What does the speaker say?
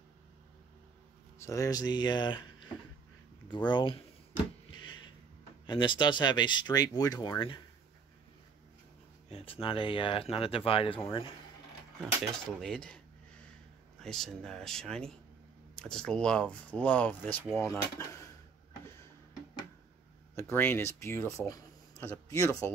So there's the grill. And this does have a straight wood horn. It's not a divided horn. Oh, there's the lid. Nice and shiny. I just love, love this walnut. The grain is beautiful. It has a beautiful